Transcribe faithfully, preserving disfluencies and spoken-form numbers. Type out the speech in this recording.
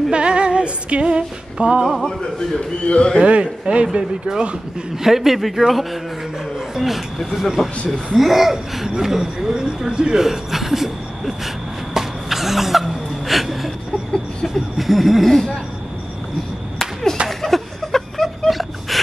Basketball. Hey, hey, baby girl. Hey, baby girl. It's in the bushes. Where's tortilla?